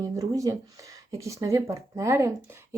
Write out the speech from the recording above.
Друзі, якісь нові партнери.